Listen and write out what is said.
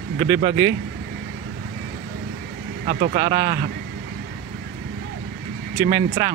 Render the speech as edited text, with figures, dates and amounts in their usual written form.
Gede Bage atau ke arah Cimencrang.